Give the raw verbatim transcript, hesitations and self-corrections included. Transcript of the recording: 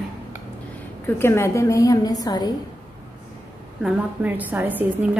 क्योंकि मैदे में ही हमने सारे नमक मिर्च सारे सीजनिंग।